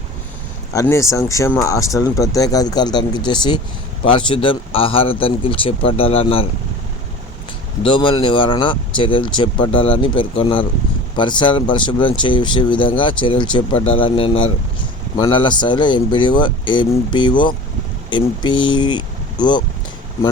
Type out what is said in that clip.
అన్ని సంక్షేమ హాస్టళ్లను ప్రత్యేక అధికారులు తనిఖీ చేసి పారిశుద్ధ్యం, ఆహార తనిఖీలు చేపట్టాలన్నారు. దోమల నివారణ చర్యలు చేపట్టాలని పేర్కొన్నారు. పరిసరాలను పరిశుభ్రం చేసే విధంగా చర్యలు చేపట్టాలని అన్నారు. మండల స్థాయిలో MPDO, MPO, MPO.